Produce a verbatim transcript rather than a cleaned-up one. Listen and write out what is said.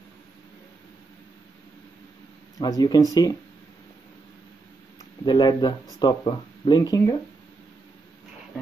As you can see, the L E D stop blinking.